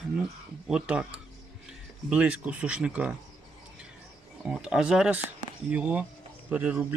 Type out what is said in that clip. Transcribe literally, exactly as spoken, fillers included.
Ну, отак. Близько сошника. От. А зараз його переробляємо.